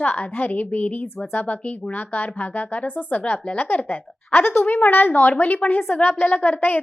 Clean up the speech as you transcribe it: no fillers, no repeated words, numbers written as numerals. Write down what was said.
आधारे बेरीज, वजाबाकी, गुणाकार, भागाकार असं सगळं आपल्याला करता येतं. आता तुम्ही म्हणाल, नॉर्मली पण हे सगळं आपल्याला करता येतं.